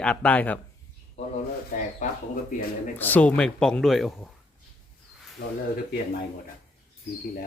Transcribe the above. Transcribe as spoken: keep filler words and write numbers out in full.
อัดได้ครับ พอ roller แตกปั๊บผมก็เปลี่ยนเลยไม่ โซ่แมงปองด้วย โอ้โห roller ก็เปลี่ยนใหม่หมดอ่ะปีที่แล้ว